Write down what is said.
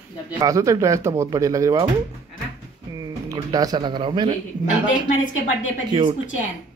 आसू तो ड्रेस तो बहुत बढ़िया लग रही बाबू, गुड्डा सा लग रहा हूँ मेरे। देख मैंने इसके बर्थडे पे दी इसको चैन।